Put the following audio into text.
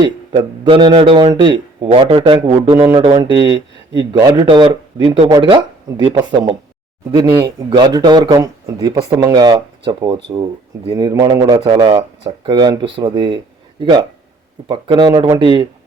పెద్దనైనటువంటి water tank ఒడ్డున ఉన్నటువంటి ఈ గార్డు టవర్, దీంతో పాటుగా దీపస్తంభం. దీన్ని guard tower come దీపస్తంభంగా చెప్పవచ్చు. దీని నిర్మాణం కూడా చాలా చక్కగా అనిపిస్తున్నది. ఇక పక్కనే ఉన్నటువంటి